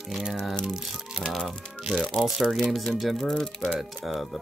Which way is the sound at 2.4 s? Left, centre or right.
Centre.